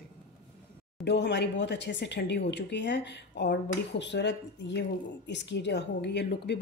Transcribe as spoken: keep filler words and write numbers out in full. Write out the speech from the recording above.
Dough हमारी बहुत अच्छे से ठंडी हो चुकी है और बड़ी खूबसूरत ये हो, इसकी जो हो गई है लुक भी।